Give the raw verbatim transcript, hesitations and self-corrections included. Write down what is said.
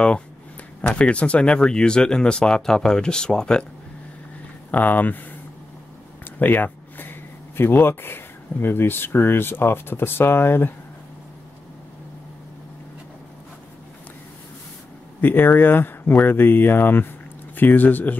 I figured since I never use it in this laptop, I would just swap it. Um, but yeah, if you look, I move these screws off to the side. The area where the um, fuse is, is